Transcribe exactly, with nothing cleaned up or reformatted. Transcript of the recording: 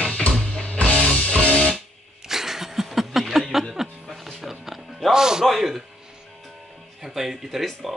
Jag diggar ljudet faktiskt. Alltså. Ja, det var bra ljud. Hämta en gitarrist bara.